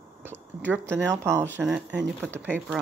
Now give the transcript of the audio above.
Drip the nail polish in it and you put the paper